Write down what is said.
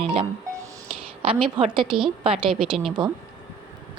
নিলাম। আমি ভর্তাটি পাটায় বেটে নেব।